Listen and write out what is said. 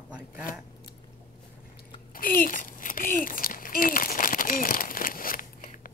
Like that. Eat, eat, eat, eat.